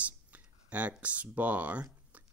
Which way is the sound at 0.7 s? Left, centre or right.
Right.